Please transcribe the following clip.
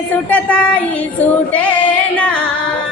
सुटताई सुटेना.